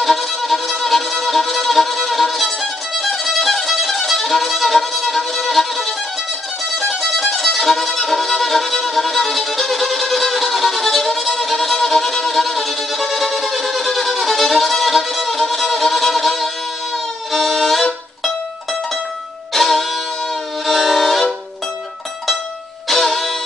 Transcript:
(no speech)